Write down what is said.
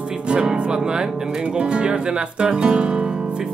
Fifth, 7 flat 9, and then go here, then after fifth.